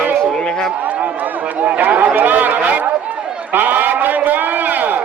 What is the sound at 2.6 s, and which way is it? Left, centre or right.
A man's voice, right.